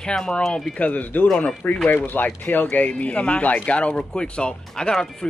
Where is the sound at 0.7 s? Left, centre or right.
Left.